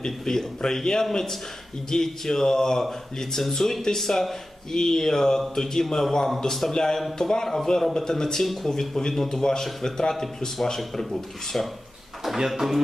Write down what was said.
Підприємець, ідіть, ліцензуйтеся, і тоді ми вам доставляємо товар, а ви робите націнку відповідно до ваших витрат і плюс ваших прибутків. Все. Я думаю.